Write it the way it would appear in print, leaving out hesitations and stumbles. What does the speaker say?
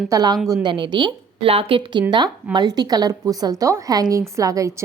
ఎంత లాంగ్ ఉంది అనేది. లాకెట్ కింద మల్టీ కలర్ పూసలతో హ్యాంగింగ్స్ లాగా ఇచ్చారు.